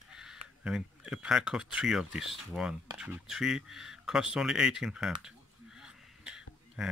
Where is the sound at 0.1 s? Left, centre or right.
Centre.